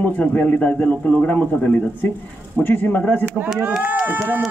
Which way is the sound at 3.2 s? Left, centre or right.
Right.